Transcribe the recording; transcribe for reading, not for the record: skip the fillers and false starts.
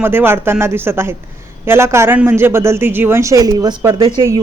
वाढताना दिसत आहेत. याला कारण म्हणजे बदलती जीवनशैली व स्पर्धेचे युग.